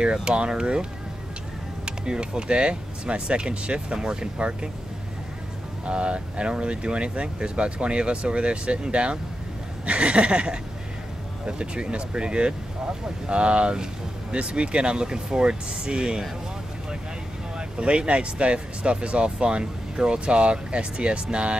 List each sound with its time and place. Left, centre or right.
0.0 s speech: right
1.9 s speech: right
4.4 s speech: right
5.9 s speech: right
17.6 s speech: right